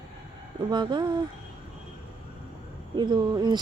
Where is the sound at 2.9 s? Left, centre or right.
Centre.